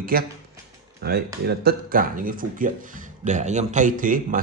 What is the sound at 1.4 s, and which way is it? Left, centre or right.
Speech, right.